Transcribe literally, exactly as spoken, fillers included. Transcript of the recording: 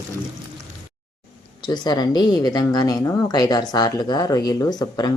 చూసారండి, ఈ విధంగా నేను ఒక ఐదారు సార్లుగా రొయ్యలు శుభ్రంగా.